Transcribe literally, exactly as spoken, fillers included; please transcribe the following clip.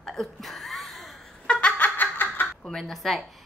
ごめんなさい。